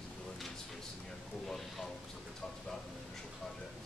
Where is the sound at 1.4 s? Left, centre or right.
Centre.